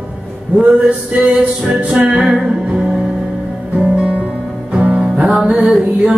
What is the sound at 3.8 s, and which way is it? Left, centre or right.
Music, right.